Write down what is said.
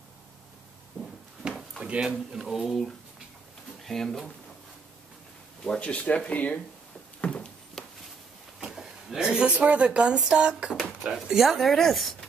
Again, an old handle. Watch your step here. There. Is this where the gun stock? Yeah, there it is.